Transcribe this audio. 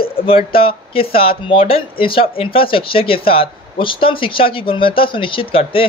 के साथ modern infrastructure के साथ उच्चतम शिक्षा की गुणवत्ता सुनिश्चित करते।